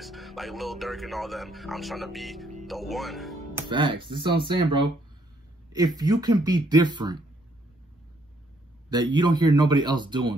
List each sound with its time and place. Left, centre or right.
0.0 s speech: centre
3.6 s a man's voice: centre
8.9 s a man's voice: centre